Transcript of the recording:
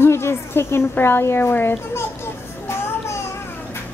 You're just kicking for all you're worth.